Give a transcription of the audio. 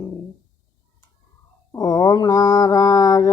Om Narayana.